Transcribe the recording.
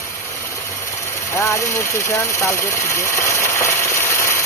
হ্যাঁ, আজ মুক্তেশান, কালকে থেকে।